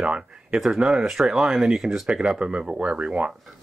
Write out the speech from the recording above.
On. If there's none in a straight line, then you can just pick it up and move it wherever you want.